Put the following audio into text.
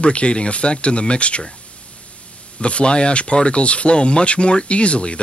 Lubricating effect in the mixture. The fly ash particles flow much more easily.